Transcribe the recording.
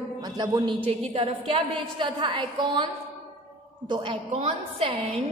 मतलब वो नीचे की तरफ क्या भेजता था एकॉन? तो Akon send.